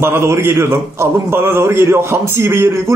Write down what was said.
Bana doğru geliyor lan. Alın bana doğru geliyor. Hamsi gibi geliyor.